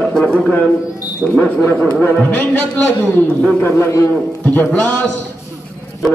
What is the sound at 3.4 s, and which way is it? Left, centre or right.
Speech, centre.